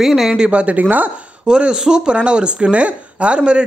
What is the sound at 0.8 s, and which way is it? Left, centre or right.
Speech, right.